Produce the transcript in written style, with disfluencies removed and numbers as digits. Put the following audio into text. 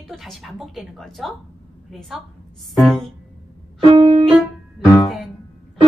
또 다시 반복되는 거죠. 그래서 C, hopping, left hand.